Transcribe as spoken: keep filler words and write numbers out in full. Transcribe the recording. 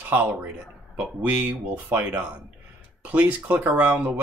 Tolerate it, but we will fight on. Please click around the